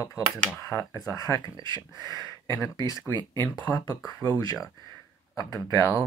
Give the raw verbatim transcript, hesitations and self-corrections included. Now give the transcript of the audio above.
Prolapse is a heart, is a heart condition, and it's basically improper closure of the valve.